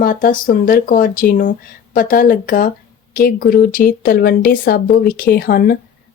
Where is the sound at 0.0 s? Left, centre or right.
Left.